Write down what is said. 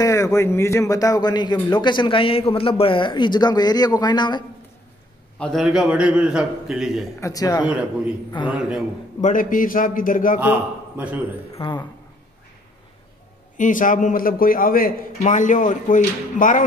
कोई म्यूजियम बताओ कोनी कि लोकेशन कहीं है को, मतलब इस जगह को एरिया को कहीं नाम है? दरगाह बड़े पीर साहब के लिए। अच्छा। मशहूर है पूरी। हाँ। बड़े पीर साहब की दरगाह को। हाँ, मशहूर है। हाँ, इन हिसाब में मतलब कोई आवे, मान लियो कोई 12।